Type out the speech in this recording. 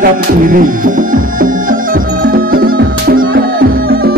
Giri.